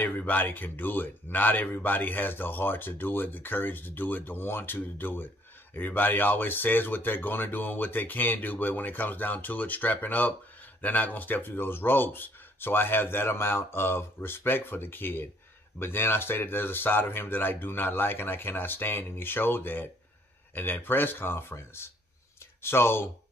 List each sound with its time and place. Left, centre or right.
0.0 s speech: left